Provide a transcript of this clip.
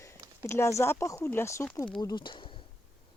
Для запаху, для супу будуть.